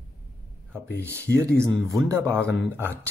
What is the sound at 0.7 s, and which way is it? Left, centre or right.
Speech, centre.